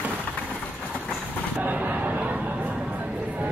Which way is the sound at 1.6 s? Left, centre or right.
Right.